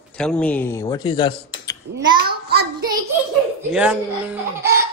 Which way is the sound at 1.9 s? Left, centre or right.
Right.